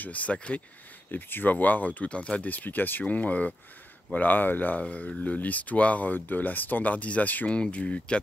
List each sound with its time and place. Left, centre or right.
0.0 s speech: left
1.1 s speech: left
2.4 s speech: left